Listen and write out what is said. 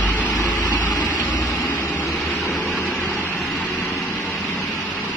(no speech)